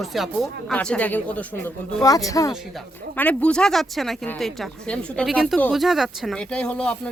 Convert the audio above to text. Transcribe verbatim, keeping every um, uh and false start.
করছি আপু, পাটে দেখেন কত সুন্দর, কিন্তু ও আচ্ছা। সিধা। মানে বোঝা যাচ্ছে না কিন্তু এটা, এটা সেম সুতার কাজ তো। কিন্তু বোঝা যাচ্ছে না। এটাই হলো আপনার।